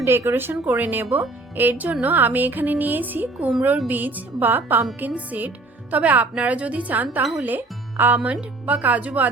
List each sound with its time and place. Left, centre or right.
0.0 s speech: right
0.7 s a woman's voice: right
7.2 s speech: centre
7.4 s speech: right